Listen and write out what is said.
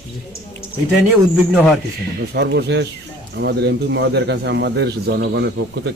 এটা নিয়ে উদ্বিগ্ন হওয়ার কিছু নেই। সর্বশেষ আমাদের এমপি মহোদয়ের কাছে আমাদের জনগণের পক্ষ থেকে।